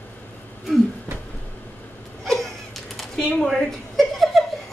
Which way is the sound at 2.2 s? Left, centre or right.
Centre.